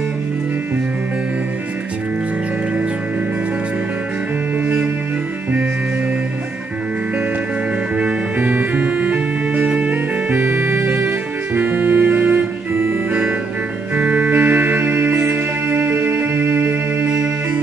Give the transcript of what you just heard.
(no speech)